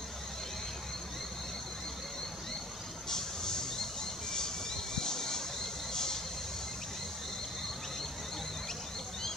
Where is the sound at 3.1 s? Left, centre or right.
Centre.